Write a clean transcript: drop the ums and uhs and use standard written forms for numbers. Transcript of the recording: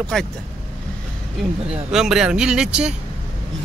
Qaytdi. 11,5. 11,5. Yil nechi?